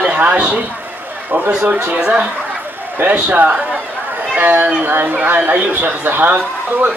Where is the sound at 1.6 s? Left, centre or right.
Right.